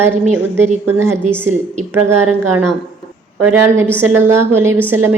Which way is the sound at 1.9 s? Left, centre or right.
Right.